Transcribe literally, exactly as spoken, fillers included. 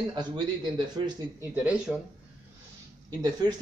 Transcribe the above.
As we did in the first iteration. In the first